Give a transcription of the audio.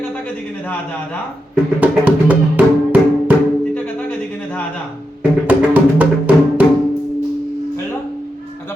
कथा कधी धा धा धा, तिथं कथा कधी धा धा. कळलं? आता.